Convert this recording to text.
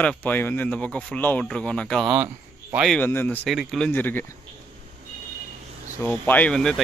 பாய் வந்து இந்த பக்கம் ஃபுல்லாக விட்ருக்கோம்னாக்கா பாய் வந்து இந்த சைடு கிழிஞ்சிருக்கு. ஸோ பாய் வந்து.